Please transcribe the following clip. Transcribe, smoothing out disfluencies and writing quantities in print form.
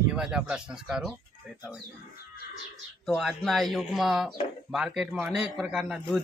એવા જ આપણા સંસ્કારો રહેતા હોય છે. તો આજના યુગમાં માર્કેટમાં અનેક પ્રકારના દૂધ.